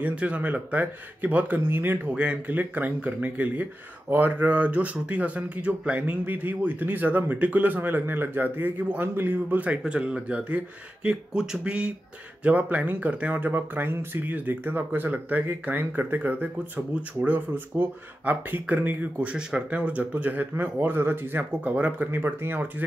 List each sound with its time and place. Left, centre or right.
0.0 s speech: centre
2.0 s speech: centre